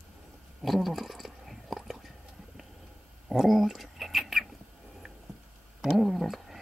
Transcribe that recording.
おろろろろろ。おろろろ。おろろろ。